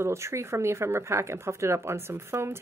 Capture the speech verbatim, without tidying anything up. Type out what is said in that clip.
Little tree from the ephemera pack and puffed it up on some foam.